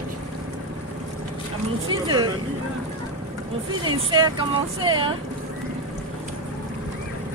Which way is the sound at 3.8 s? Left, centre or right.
Centre.